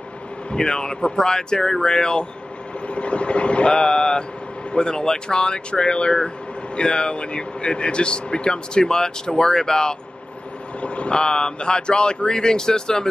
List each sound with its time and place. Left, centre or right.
0.6 s speech: left
1.9 s speech: left
2.9 s speech: left
10.8 s speech: left
11.1 s speech: left